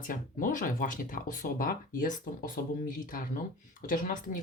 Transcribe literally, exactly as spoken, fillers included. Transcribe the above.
Może właśnie ta osoba jest tą osobą militarną, chociaż ona z tym nie